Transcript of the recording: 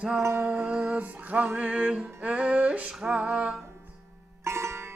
از غم عشقت.